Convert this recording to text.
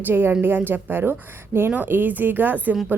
చేయండి అని చెప్పారు. నేను ఈజీగా సింపుల్.